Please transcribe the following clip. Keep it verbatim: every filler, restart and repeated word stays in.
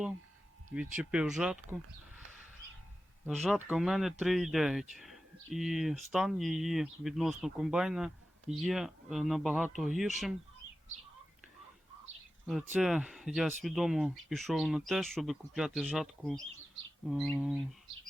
Відчепив жатку. Жатка у мене три і дев'ять. І стан її відносно комбайна є набагато гіршим. Це я свідомо пішов на те, щоб купляти жатку.